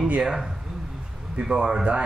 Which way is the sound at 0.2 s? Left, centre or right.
Centre.